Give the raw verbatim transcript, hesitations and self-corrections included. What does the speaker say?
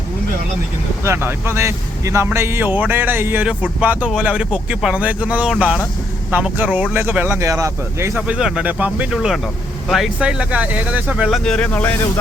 വെള്ളം നിൽക്കുന്നത്. ഇത് കണ്ടോ, ഇപ്പൊ ദേ ഈ നമ്മുടെ ഈ ഓടയുടെ ഈ ഒരു ഫുട്പാത്ത് പോലെ അവർ പൊക്കി പണിതേക്കുന്നത് കൊണ്ടാണ് നമുക്ക് റോഡിലേക്ക് വെള്ളം കയറാത്തത് ഗൈസ്. അപ്പൊ ഇത് കണ്ടോ, പമ്പിന്റെ ഉള്ളിൽ കണ്ടോ, റൈറ്റ് സൈഡിലൊക്കെ ഏകദേശം വെള്ളം കയറിയെന്നുള്ളതിന്റെ.